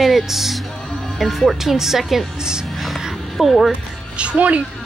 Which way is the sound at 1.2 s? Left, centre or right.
Centre.